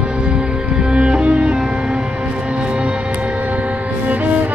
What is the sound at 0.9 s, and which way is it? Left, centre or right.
Music, right.